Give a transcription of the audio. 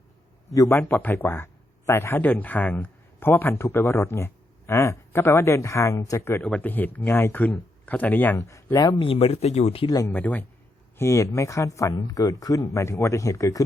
อยู่บ้านปลอดภัยกว่า แต่ถ้าเดินทาง เพราะว่าพันธุแปลว่ารถไง ก็แปลว่าเดินทางจะเกิดอุบัติเหตุง่ายขึ้น เข้าใจหรือยัง แล้วมีมฤตยูที่เล็งมาด้วย เหตุไม่คาดฝันเกิดขึ้น หมายถึงอุบัติเหตุเกิดขึ้น